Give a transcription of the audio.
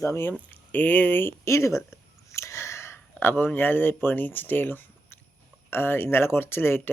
സമയം 7:20. അപ്പം ഞാനിത് ഇപ്പോൾ എണീച്ചിട്ടേ ഉള്ളൂ. ഇന്നലെ കുറച്ച് ലേറ്റ്.